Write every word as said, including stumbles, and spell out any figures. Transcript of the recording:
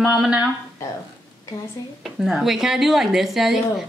Mama now? Oh. Can I say it? No. Wait, can I do like this, Daddy? No.